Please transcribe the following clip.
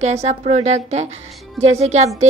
कैसा प्रोडक्ट है। जैसे कि आप देख।